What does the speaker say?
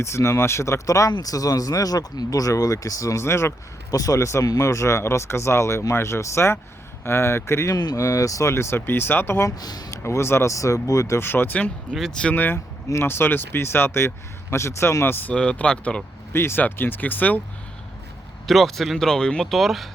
Ціни на наші трактора, сезон знижок, дуже великий сезон знижок. По Солісам ми вже розказали майже все. Крім Соліса 50-го, ви зараз будете в шоці від ціни на Соліс 50. Значить, це у нас трактор 50 кінських сил, трьохциліндровий мотор.